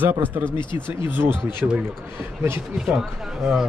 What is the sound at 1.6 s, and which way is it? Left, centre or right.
Speech, right.